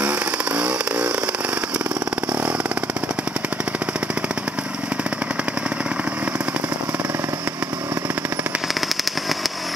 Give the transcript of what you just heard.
(no speech)